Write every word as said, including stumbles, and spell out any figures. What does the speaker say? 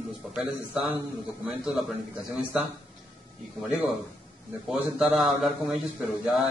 Los papeles están, los documentos, la planificación está. Y como le digo, me puedo sentar a hablar con ellos, pero ya.